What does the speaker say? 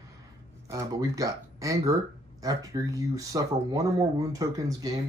But we've got Anger. After you suffer 1 or more wound tokens, gain